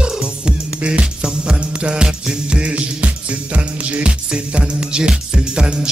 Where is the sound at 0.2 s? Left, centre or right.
Right.